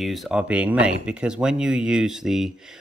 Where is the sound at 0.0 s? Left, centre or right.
Centre.